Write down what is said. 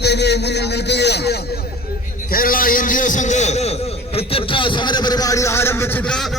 മുന്നിൽ നിൽക്കുകയാണ്. Kerala NGO Sangh പ്രത്യക്ഷ സമര പരിപാടി ആരംഭിച്ചിട്ട്.